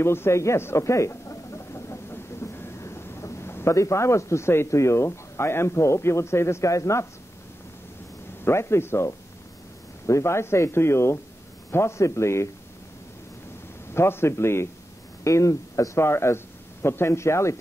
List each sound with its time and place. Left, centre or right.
0.0 s a sound: left
3.7 s speech: left
8.5 s speech: left
13.9 s speech: left
15.2 s speech: left